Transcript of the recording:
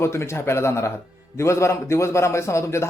तुम्ही चहा प्यायला जाणार आहात. दिवसभरामध्ये समजा तुमच्या 10